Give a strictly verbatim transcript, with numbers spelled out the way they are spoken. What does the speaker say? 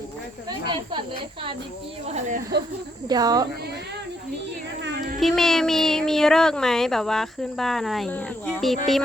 ไม่ไงสัตว์เลยค่ะนิกกี้มาแล้ว เดี๋ยว พี่เมย์มีมีเลิกไหมแบบว่าขึ้นบ้านอะไรอย่างเงี้ยปีปี